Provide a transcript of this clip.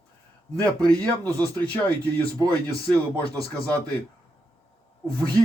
Неприємно зустрічають її збройні сили, можна сказати, в.